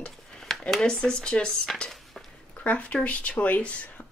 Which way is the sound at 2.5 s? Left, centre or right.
Left.